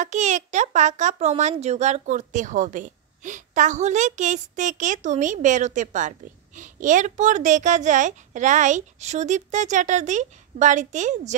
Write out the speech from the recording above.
একটা পাকা প্রমাণ জোগাড় করতে হবে, তাহলে কেস থেকে তুমি বেরোতে পারবে। এরপর দেখা যায় রায় সুদীপ্তা চ্যাটার্জি বাড়িতে।